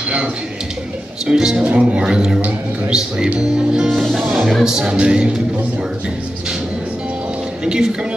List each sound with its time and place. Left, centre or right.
1.2 s speech: centre
3.9 s speech: centre
4.4 s speech: centre
7.6 s speech: centre